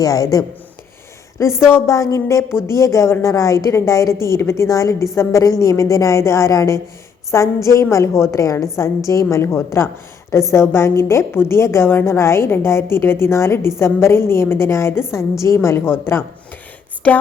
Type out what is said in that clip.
ആയത്. റിസർവ് ബാങ്കിന്റെ പുതിയ ഗവർണറായിട്ട് 2024 ഡിസംബറിൽ നിയമിതനായത് ആരാണ്? സഞ്ജയ് മൽഹോത്രയാണ്. സഞ്ജയ് മൽഹോത്ര. റിസർവ് ബാങ്കിന്റെ പുതിയ ഗവർണറായി 2024 ഡിസംബറിൽ നിയമിതനായത് സഞ്ജയ് മൽഹോത്ര.